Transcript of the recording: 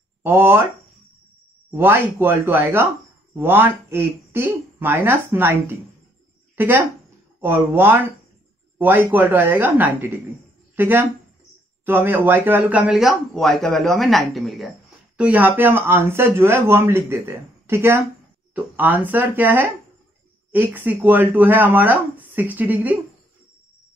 और y equal to आएगा 180 minus 90, ठीक है, और y equal to आ जाएगा 90 डिग्री, ठीक है। तो हमें y का वैल्यू क्या मिल गया, y का वैल्यू हमें 90 मिल गया। तो यहाँ पे हम आंसर जो है वो हम लिख देते हैं, ठीक है। तो आंसर क्या है, x equal to है हमारा 60 डिग्री।